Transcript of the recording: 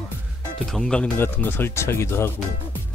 또 경광등 같은 거 설치하기도 하고.